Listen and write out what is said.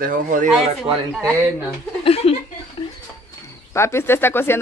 Dejó jodido la cuarentena. Papi, usted está cociendo.